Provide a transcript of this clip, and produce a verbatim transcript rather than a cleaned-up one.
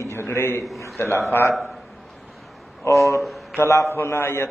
झगड़े, इख्तलाफात और तलाक होना या।